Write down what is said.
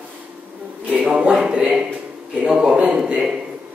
Que no muestre, que no comente.